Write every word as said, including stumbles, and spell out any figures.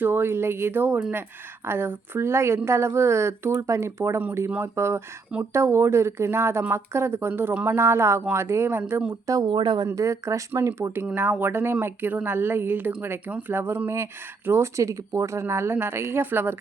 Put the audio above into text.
இல்லை ஏதோ ஒன்று அதை ஃபுல்லாக எந்த அளவு தூள் பண்ணி போட முடியுமோ. இப்போ முட்டை ஓடு இருக்குன்னா அதை மக்கிறதுக்கு வந்து ரொம்ப நாள் ஆகும். அதே வந்து முட்டை ஓடை வந்து க்ரஷ் பண்ணி போட்டிங்கன்னா உடனே மக்கிரும், நல்ல ஈல்டும் கிடைக்கும். ஃப்ளவருமே ரோஸ் செடிக்கு போடுறதுனால நிறைய ஃப்ளவர்.